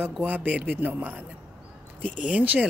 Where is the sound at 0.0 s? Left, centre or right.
Right.